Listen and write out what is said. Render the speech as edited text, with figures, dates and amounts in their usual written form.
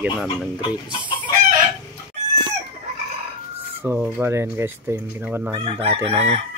Lagyan namin ng grills. So, bale yan guys, ito yung ginawa namin dati ng